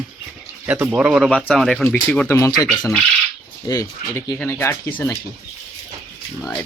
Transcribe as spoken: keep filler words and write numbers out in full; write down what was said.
এত বড় বড় বাচ্চা আমার এখন বিক্রি করতে মন চাইতেছে না। এই এটা কি এখানে কি আটকিছে নাকি? না।